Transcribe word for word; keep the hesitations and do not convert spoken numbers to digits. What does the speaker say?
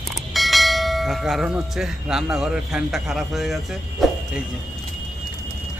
কারণ হচ্ছে রান্নাঘরের ফ্যানটা খারাপ হয়ে গেছে। এই যে।